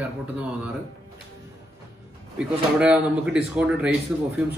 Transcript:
എയർപോർട്ടിൽ നിന്ന് വാങ്ങാറ്. Because അവിടെ നമുക്ക് discount rates perfumes.